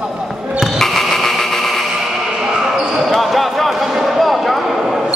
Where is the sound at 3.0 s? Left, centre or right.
Centre.